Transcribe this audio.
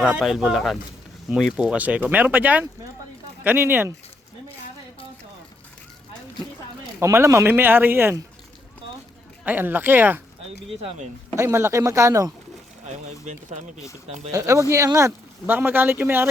Rafael, Bulacan. Umuwi po kasi ako. Meron pa dyan? Meron pa rito. Kanino yan? May may-ari ito. So, ayaw ibigay sa amin. O malamang may may-ari yan. Ito, Ay, ang laki ah. Ayaw ibigay sa amin. Ay, malaki, magkano? Ayaw nga ibenta sa amin. Pinipilit namin bayaran. Eh, wag niyo iangat. Baka magalit yung may-ari.